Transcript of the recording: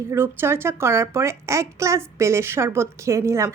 রূপচর্চা করার পরে এক গ্লাস বেলের শরবত খেয়ে নিলাম।